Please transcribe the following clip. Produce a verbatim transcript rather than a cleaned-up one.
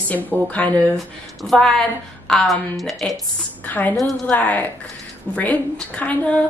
Simple kind of vibe. Um, it's kind of like ribbed, kind of.